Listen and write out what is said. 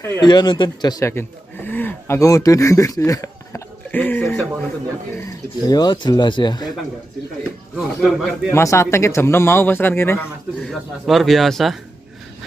Iya, nuntun jos yakin. Aku mudun nuntun ya. Saya mau nonton ya. Yo jelas ya. Mas Ateng ke jam 6 mau pas kan gini. Luar biasa.